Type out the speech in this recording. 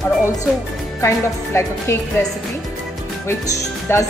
Are also kind of like a cake recipe, which does